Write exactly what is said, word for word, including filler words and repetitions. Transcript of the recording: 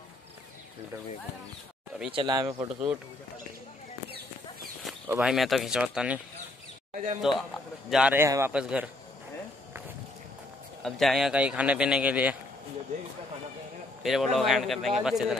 तो अभी चला है मैं फोटोशूट। और भाई मैं तो खिंचवाता नहीं। तो जा रहे हैं वापस घर, अब जाएंगे कहीं खाने पीने के लिए, फिर वो लोग एंड कर देंगे बस इतना।